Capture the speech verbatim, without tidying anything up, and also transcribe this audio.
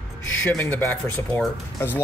Shimming the back for support. As long